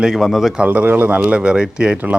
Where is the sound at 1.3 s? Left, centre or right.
Centre.